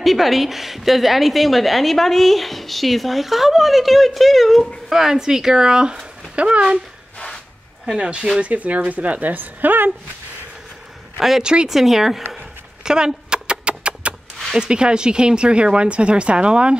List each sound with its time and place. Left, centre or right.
0.0 s a woman's voice: centre; by 6.8 s right
8.0 s a woman's voice: right
11.1 s speech: centre
11.4 s speech: centre
11.7 s a woman's voice: centre
12.8 s a sound: centre
14.6 s speech: centre